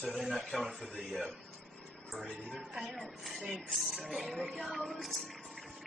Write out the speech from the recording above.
So they're not coming for the parade either? I don't think so. There it goes.